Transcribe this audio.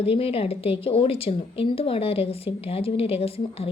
പ്രതിമയുടെ അടുത്തേക്ക് ഓടിച്ചെന്നു. എന്തുവാടാ രഹസ്യം? രാജുവിന് രഹസ്യം.